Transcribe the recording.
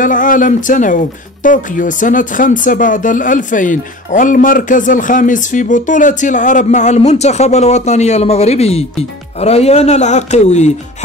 العالم تناوب طوكيو سنة 5 بعد 2000، والمركز الخامس في بطولة العرب مع المنتخب الوطني المغربي. ريان العقيوي.